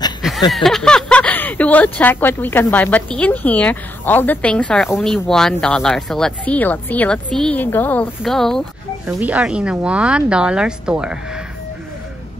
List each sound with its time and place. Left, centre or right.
0.5 s speech: centre